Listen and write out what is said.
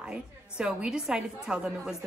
So we decided to tell them it was the